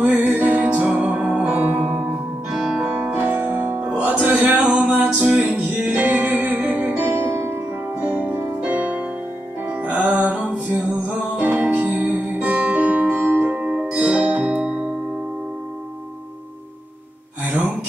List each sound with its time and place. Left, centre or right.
0.2 s music: right
1.5 s music: right
2.5 s music: centre
3.2 s music: right
4.2 s music: right
4.5 s music: centre
4.7 s music: right
7.9 s music: right
13.6 s music: right